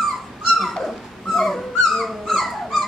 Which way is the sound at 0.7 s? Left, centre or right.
Centre.